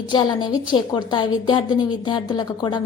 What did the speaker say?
విజయాలు అనేవి చేకూరుతాయి. విద్యార్థిని విద్యార్థులకు కూడా.